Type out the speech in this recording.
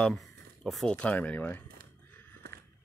A full time anyway.